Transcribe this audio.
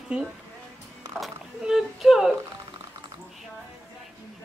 No tak.